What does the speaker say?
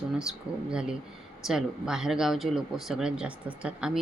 खूप झाली चालू. बाहेरगावचे लोक सगळ्यात जास्त असतात. आम्ही.